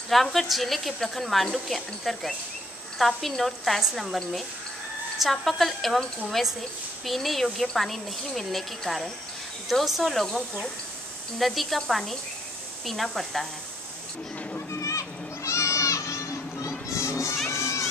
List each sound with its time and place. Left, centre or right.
0.1 s a woman's voice: centre
14.7 s children playing: left
17.5 s crowd: left